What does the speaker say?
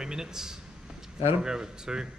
Minutes. Adam? I'll go with 2.